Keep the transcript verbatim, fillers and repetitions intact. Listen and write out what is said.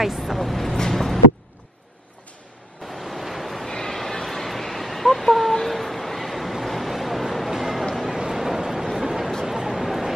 있어. 빠빰.